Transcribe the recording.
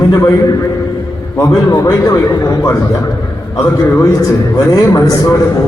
വഴി മൊബൈലിന്റെ വഴിക്ക് പോകാൻ പാടില്ല. അതൊക്കെ യോജിച്ച് ഒരേ മനസ്സോടെ.